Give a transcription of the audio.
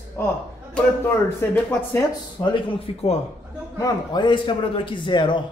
Ó, coletor CB400, olha aí como que ficou, ó. Mano, olha esse carburador aqui zero, ó.